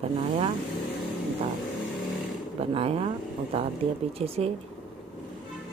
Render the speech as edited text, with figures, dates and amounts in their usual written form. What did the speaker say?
बनाया, उतार, बनाया, उतार दिया पीछे से।